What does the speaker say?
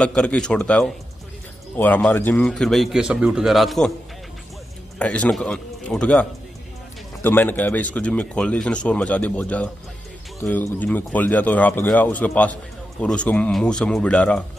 अलग करके ही छोड़ता है वो। और हमारे जिम फिर भाई केशव भी उठ गया रात को, इसने उठ गया तो मैंने कहा भाई इसको जिम में खोल दिया, इसने शोर मचा दिया बहुत ज़्यादा, तो जिम में खोल दिया। तो यहाँ पे गया उसके पास और उसको मुंह से मुंह बिठा रहा।